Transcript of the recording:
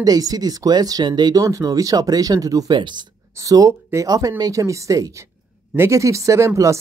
They see this question, they don't know which operation to do first. So they often make a mistake. Negative 7 plus